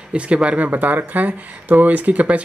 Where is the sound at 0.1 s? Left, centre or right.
Right.